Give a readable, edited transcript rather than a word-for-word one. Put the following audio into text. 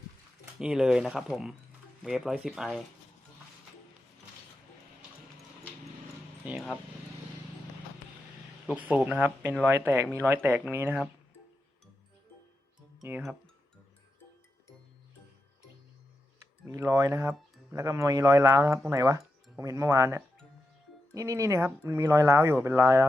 นี่เลยนะครับผมเวฟ 110i นี่ครับ ลูกสูบนะครับ เป็นรอยแตกมีรอยแตกตรงนี้นะครับ นี่ครับ มีรอยนะครับ แล้วก็มีรอยร้าวนะครับ ตรงไหนวะ ผมเห็นเมื่อวานเนี่ย นี่ครับ มันมีรอยร้าวอยู่เป็นรอย